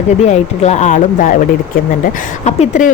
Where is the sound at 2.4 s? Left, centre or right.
Left.